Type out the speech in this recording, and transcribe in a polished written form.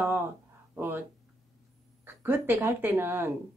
그때 갈 때는.